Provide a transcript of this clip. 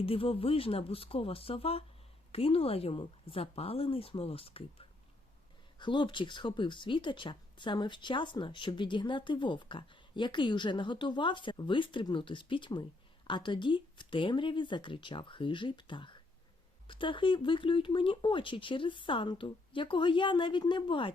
І дивовижна бузкова сова кинула йому запалений смолоскип. Хлопчик схопив світоча саме вчасно, щоб відігнати вовка, який уже наготувався вистрибнути з пітьми, а тоді в темряві закричав хижий птах. Птахи виклюють мені очі через Санту, якого я навіть не бачу.